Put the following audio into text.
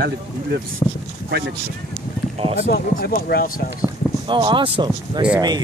He lives right next door. Awesome. I bought Ralph's house. Oh, awesome. Nice to meet you.